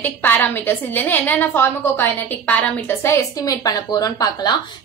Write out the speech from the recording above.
Parameters. இதுல இருந்து என்னென்ன ஃபார்மகோகைனடிக் பாராமீட்டர்ஸ்ல எஸ்டிமேட் பண்ண போறோம்னு பார்க்கலாம்.